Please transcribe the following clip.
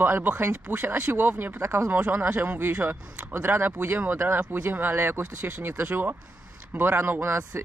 Albo chęć pójścia na siłownię, taka wzmożona, że mówi, że od rana pójdziemy, od rana pójdziemy, ale jakoś to się jeszcze nie zdarzyło, bo rano u nas